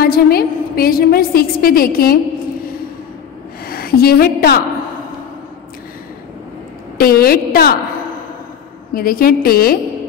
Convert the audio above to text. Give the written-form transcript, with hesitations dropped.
आज हमें page number 6 पे देखें, ये है टा, टे टा, ये देखें टे।